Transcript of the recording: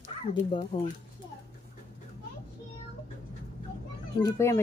Di ba? Oh. Hindi pa yan.